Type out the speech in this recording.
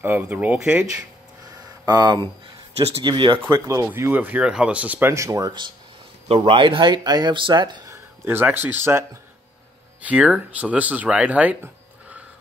Of the roll cage. Just to give you a quick little view of here at how the suspension works, the ride height I have set is actually set here. So this is ride height.